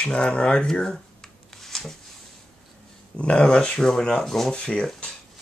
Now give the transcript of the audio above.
9 right here. No, that's really not going to fit.